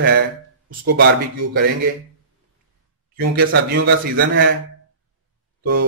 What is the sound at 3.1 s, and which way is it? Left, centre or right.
A man's voice, right.